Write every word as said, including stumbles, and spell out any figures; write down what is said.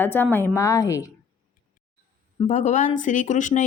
महिमा आहे. भगवान श्रीकृष्ण.